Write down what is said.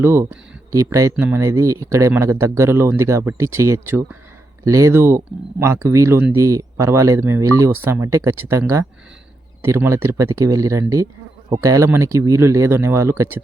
ఈ ప్రయత్నం అనేది ఇక్కడే మనకు దగ్గరలో ఉంది కాబట్టి చేయొచ్చు. లేదు మాకు వీలు ఉంది పర్వాలేదు మేము వెళ్ళి వస్తామంటే ఖచ్చితంగా తిరుమల తిరుపతికి వెళ్ళి రండి. ఒకవేళ మనకి వీలు లేదు అనేవాళ్ళు ఖచ్చితంగా.